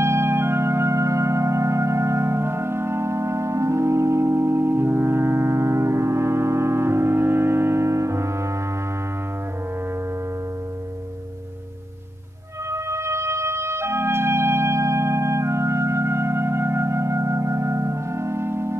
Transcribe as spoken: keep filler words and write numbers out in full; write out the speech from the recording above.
(no speech)